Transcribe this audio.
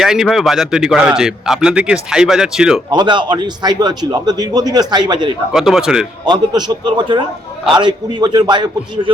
বেআইনিভাবে বাজার তৈরি করা হয়েছে, আপনাদের কি স্থায়ী বাজার ছিল? আমাদের অনেক স্থায়ী বাজার ছিল, আমাদের দীর্ঘদিনের স্থায়ী বাজার এটা। কত বছরের? অন্তত 70 বছরের, আর এই 20 বছর বা 25 বছর।